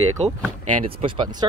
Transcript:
Vehicle, and it's push button start.